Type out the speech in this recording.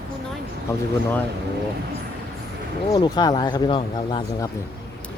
คูน้อยนี่ คำสิคุณน้อย โอ้โอ้ลูกค้าหลายครับพี่น้องครับร้านครับนี่